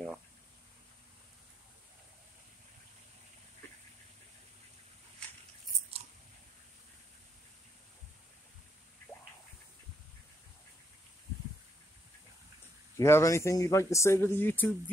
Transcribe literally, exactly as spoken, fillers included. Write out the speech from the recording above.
Do you have anything you'd like to say to the YouTube